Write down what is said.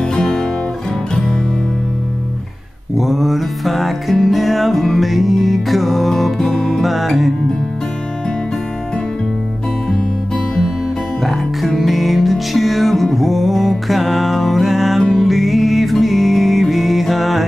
What if I could never make up my mind? That could mean that you would walk out and leave me behind.